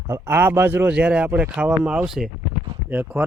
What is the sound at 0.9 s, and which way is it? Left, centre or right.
Speech, centre.